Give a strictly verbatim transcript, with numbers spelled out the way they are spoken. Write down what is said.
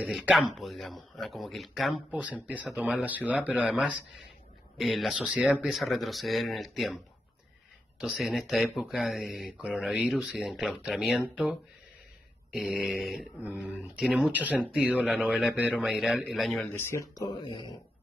Desde el campo, digamos, ¿ah? Como que el campo se empieza a tomar la ciudad, pero además eh, la sociedad empieza a retroceder en el tiempo. Entonces, en esta época de coronavirus y de enclaustramiento, eh, mm, tiene mucho sentido la novela de Pedro Mairal, El año del desierto. Eh,